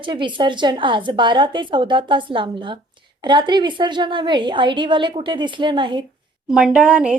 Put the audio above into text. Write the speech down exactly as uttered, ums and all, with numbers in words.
विसर्जन आज बारा ते चौदा तास लांबलं. रात्री विसर्जनावेळी आयडीवाले कुठे दिसले नाहीत. मंडळाने.